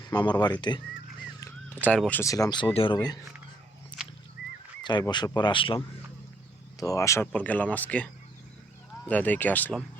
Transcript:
মামার বাড়িতে। তো 4 বছর ছিলাম সৌদি আরবে, 4 বছর পর আসলাম। তো আসার পর গেলাম আজকে, যা দেখে আসলাম।